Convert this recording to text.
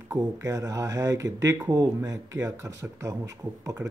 को कह रहा है कि देखो मैं क्या कर सकता हूँ, उसको पकड़।